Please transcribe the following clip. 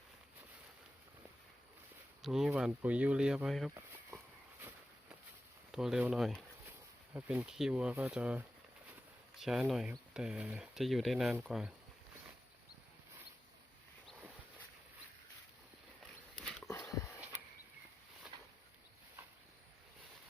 นี่หว่านปุ๋ยยูเรียไปครับ ตัวเร็วหน่อย ถ้าเป็นขี้วัวก็จะ ช้าหน่อยครับ แต่จะอยู่ได้นานกว่า